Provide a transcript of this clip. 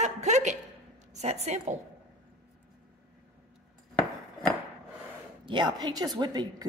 Up and cook it. It's that simple. Yeah, peaches would be good.